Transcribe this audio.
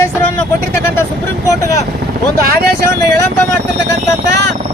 ಹೆಸರನ್ನು ಕೊಟ್ಟಿರ್ತಕ್ಕಂಥ supreme court ಒಂದು ಆದೇಶವನ್ನು ವಿಳಂಬ ಮಾಡ್ತಿರ್ತಕ್ಕಂಥ.